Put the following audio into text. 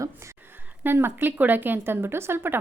ನನ್ನ ಮಕ್ಳಿಗೆ ಕೊಡೋಕ್ಕೆ ಅಂತಂದ್ಬಿಟ್ಟು ಸ್ವಲ್ಪ.